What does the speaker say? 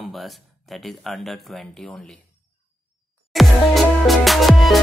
Numbers, that is under 20 only.